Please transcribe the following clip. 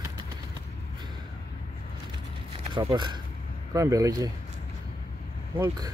Grappig. Klein belletje. Leuk.